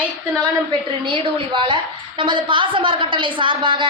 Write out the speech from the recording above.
அனைத்து நலனும் பெற்று நீடூழி வாழ நமது பாசமரக்கட்டளை சார்பாக.